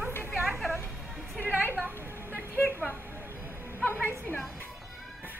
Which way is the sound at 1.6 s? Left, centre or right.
Right.